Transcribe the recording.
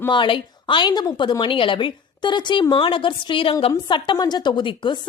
மாலை 5:30 மணியளவில் திருச்சி மாநகர் ஸ்ரீரங்கம் சட்டமன்ற தொகுதிக்கு.